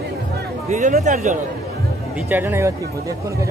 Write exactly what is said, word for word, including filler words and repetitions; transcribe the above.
ଦୁଇ ଜଣ ଚାରି ଜଣ। ଦି ଚାରି ଜଣ ହେଇଗଲେ ଥିବ। ଦେଖୁନ।